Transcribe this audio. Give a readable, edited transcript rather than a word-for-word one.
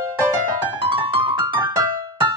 (no speech)